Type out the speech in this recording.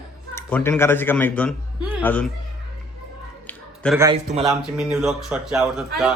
Fountain करायची का मग एक दोन अजून? तर गाईज, तुम्हाला आमचे मिनी व्लॉग शॉर्टचे आवडतात का?